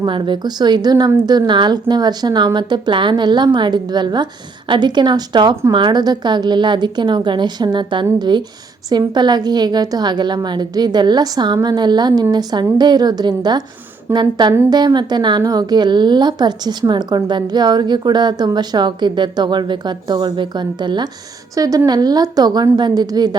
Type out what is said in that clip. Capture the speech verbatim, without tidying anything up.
ಮಾಡಬೇಕು. ಸೊ ಇದು ನಮ್ಮದು ನಾಲ್ಕನೇ ವರ್ಷ. ನಾವು ಮತ್ತೆ ಪ್ಲ್ಯಾನ್ ಎಲ್ಲ ಮಾಡಿದ್ವಲ್ವ, ಅದಕ್ಕೆ ನಾವು ಸ್ಟಾಪ್ ಮಾಡೋದಕ್ಕಾಗಲಿಲ್ಲ. ಅದಕ್ಕೆ ನಾವು ಗಣೇಶನ ತಂದ್ವಿ. ಸಿಂಪಲಾಗಿ ಹೇಗಾಯಿತು ಹಾಗೆಲ್ಲ ಮಾಡಿದ್ವಿ. ಇದೆಲ್ಲ ಸಾಮಾನೆಲ್ಲ ನಿನ್ನೆ ಸಂಡೇ ಇರೋದ್ರಿಂದ ನನ್ನ ತಂದೆ ಮತ್ತು ನಾನು ಹೋಗಿ ಎಲ್ಲ ಪರ್ಚೇಸ್ ಮಾಡ್ಕೊಂಡು ಬಂದ್ವಿ. ಅವ್ರಿಗೆ ಕೂಡ ತುಂಬ ಶಾಕ್ ಇದೆ, ತೊಗೊಳ್ಬೇಕು ಅದು ತೊಗೊಳ್ಬೇಕು ಅಂತೆಲ್ಲ. ಸೊ ಇದನ್ನೆಲ್ಲ ತೊಗೊಂಡು ಬಂದಿದ್ವಿ.